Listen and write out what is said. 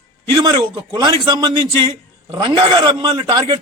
ఇది మరి ఒక కులానికి సంబంధించి రంగా గారు అభిమానులు టార్గెట్.